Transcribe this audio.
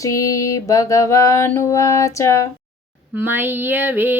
Shri భగవానువాచ. మయ్యవే.